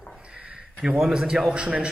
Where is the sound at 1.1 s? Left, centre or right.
Centre.